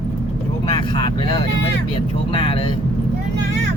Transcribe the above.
โช้คหน้าขาดไปแล้ว ยังไม่ได้เปลี่ยนโช้คหน้าเลย